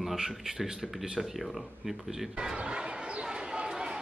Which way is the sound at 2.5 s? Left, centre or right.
Right.